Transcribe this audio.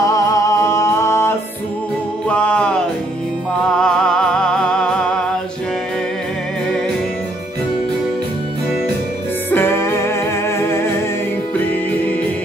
A sua imagem sempre.